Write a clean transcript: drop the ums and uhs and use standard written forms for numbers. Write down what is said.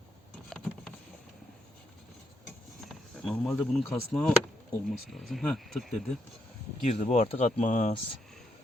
Normalde bunun kasnağı olması lazım. Heh, tık dedi. Girdi, bu artık atmaz.